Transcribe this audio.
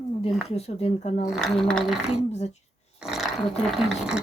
1+1 канал знімали фільм про трипільську.